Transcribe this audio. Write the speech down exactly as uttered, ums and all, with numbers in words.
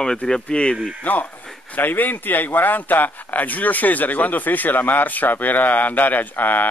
A piedi. No, dai venti ai quaranta, a Giulio Cesare, sì, quando fece la marcia per andare a, a